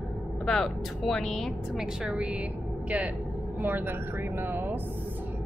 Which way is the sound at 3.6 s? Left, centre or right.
Right.